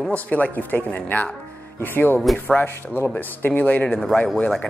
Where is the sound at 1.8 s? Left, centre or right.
Left.